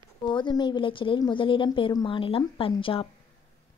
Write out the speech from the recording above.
கோதுமை விளைச்சலில் முதலிடம் பெறும் மாநிலம் பஞ்சாப்.